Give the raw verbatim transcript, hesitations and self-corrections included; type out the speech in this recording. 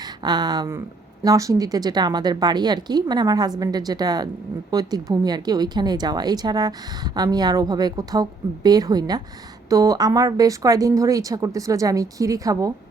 নরসিংদীতে যেটা আমাদের বাড়ি আর কি, মানে আমার হাজব্যান্ডের যেটা পৈতৃক ভূমি আর কি, ওইখানেই যাওয়া। এছাড়া আমি আর ওভাবে কোথাও বের হই না। তো আমার বেশ কয়েকদিন ধরে ইচ্ছা করতেছিল যে আমি খিরি খাবো।